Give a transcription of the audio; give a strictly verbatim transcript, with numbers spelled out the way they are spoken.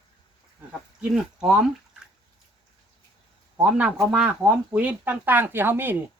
นะครับกินหอม หอมน้ำเข้ามาหอมปุ๋ยต่าง ๆ ที่เฮามีนี่